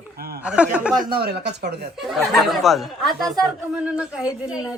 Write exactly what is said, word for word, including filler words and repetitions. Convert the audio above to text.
आता चार पाच नवऱ्याला कच काढू द्या. पाच. आता सारखं म्हणू नका, हे दिलं नाही.